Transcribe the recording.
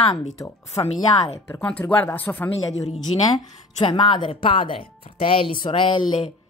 Ambito familiare per quanto riguarda la sua famiglia di origine, cioè madre, padre, fratelli, sorelle.